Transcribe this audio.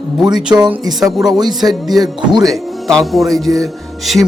বুড়িচং, ইছাপুরা ওই সাইড দিয়ে ঘুরে তারপর এই যে।